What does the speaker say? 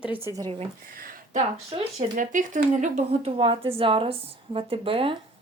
30 гривень. Так, що ще для тих, хто не любить готувати зараз в АТБ.